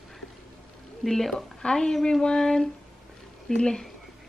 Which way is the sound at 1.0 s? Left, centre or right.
Centre.